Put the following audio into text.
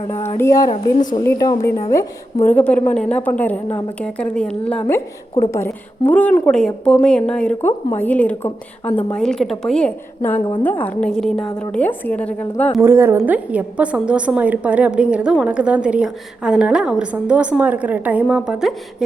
அடியார் அப்படின்னு சொல்லிட்டோம் அப்படின்னாவே முருகப்பெருமான் என்ன பண்ணுறாரு, நாம் கேட்குறது எல்லாமே கொடுப்பாரு. முருகன் கூட எப்போவுமே என்ன இருக்கும், மயில் இருக்கும். அந்த மயில்கிட்ட போய் நாங்கள் வந்து அருணகிரிநாதருடைய சீடர்கள் தான். முருகர் வந்து எப்போ சந்தோஷமாக இருப்பார் அப்படிங்கிறது உனக்கு தான் தெரியும். அதனால் அவர் சந்தோஷமாக இருக்கிற டைமாக பார்த்து